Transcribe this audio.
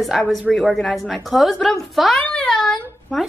I was reorganizing my clothes, but I'm finally done. Why